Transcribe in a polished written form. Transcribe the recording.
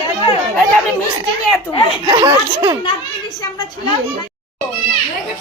এই যে আমি মিষ্টি নিয়ে তুলি। আমরা ছিলাম।